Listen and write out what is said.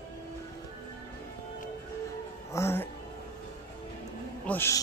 Alright, let's